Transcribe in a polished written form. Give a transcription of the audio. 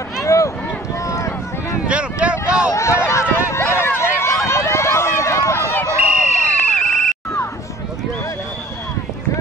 Get him, get him, go!